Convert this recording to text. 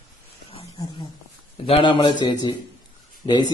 ഇതാണ് നമ്മളെ ചേച്ചി ഡെയ്സി.